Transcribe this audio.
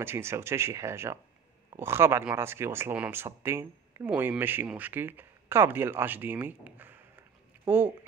ما تنساو حتى شي حاجة، واخا بعض المرات كيوصلونا مصدين، المهم ماشي مشكل. كاب ديال HDMI و.